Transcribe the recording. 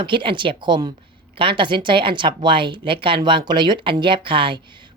คิดอันเฉียบคม การตัดสินใจอันฉับไว และการวางกลยุทธ์อันแยบคาย